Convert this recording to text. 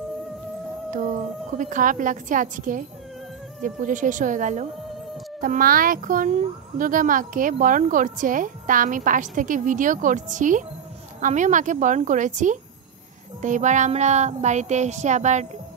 তো খুবই খারাপ লাগছে আজকে যে পুজো শেষ হয়ে গেল। তা মা এখন দুর্গা মাকে বরণ করছে, তা আমি পাশ থেকে ভিডিও করছি, আমিও মাকে বরণ করেছি। তো এবার আমরা বাড়িতে এসে আবার।